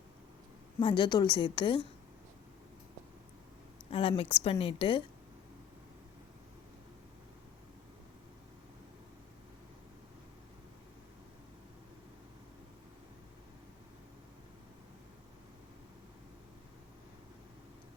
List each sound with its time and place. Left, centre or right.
0.8 s a woman's voice: centre
3.8 s a woman's voice: left